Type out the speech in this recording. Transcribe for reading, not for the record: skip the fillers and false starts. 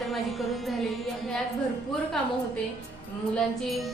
माझी करून झालेली आहे. आज भरपूर कामं होते मुलांची.